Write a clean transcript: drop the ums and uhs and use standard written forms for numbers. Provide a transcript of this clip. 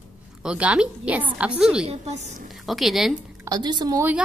Origami? Yeah, yes, absolutely. Okay, then I'll do some origami.